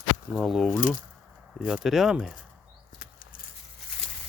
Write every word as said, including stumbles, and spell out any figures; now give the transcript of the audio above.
На ловлю ятирями.